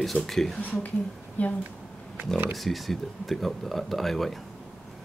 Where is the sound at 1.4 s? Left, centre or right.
Left.